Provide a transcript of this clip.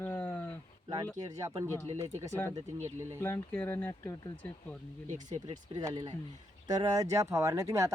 Plant care जे आपण घेतलेलं आहे ते कशा पद्धतीने घेतलेलं आहे? प्लांट केअर आणि ॲक्टिवेटरची एक फवारणी केली. एक सेपरेट स्प्रे झालेला आहे. तर ज्या फवारण्या तुम्ही आता